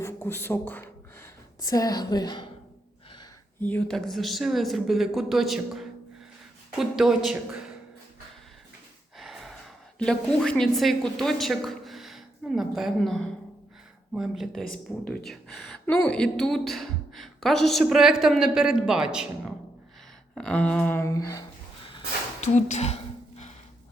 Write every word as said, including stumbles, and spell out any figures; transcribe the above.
Кусок цегли. Її отак зашили, зробили куточок. Куточок. Для кухні цей куточок, ну, напевно, меблі десь будуть. Ну, і тут кажуть, що проектом не передбачено. А, тут.